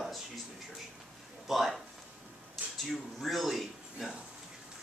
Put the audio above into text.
She's nutrition. But do you really know?